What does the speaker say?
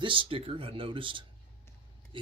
This sticker, I noticed,